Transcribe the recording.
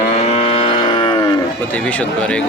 প্রতি বৃহস্পতিবারে।